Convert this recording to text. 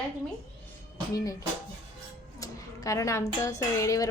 तुम्ही? मी नाही केलं, कारण आमचं असं वेळेवर.